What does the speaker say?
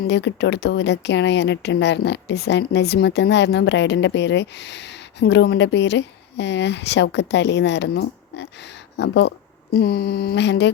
മെഹന്തിയൊക്കെ ഇട്ട് കൊടുത്തു. ഇതൊക്കെയാണ് ഞാൻ ഇട്ടിട്ടുണ്ടായിരുന്നത് ഡിസൈൻ. നജ്മത്ത് എന്നായിരുന്നു ബ്രൈഡിന്റെ പേര്, ഗ്രൂമിന്റെ പേര് ഷൗക്കത്ത് അലി എന്നായിരുന്നു. അപ്പോൾ മെഹന്തി.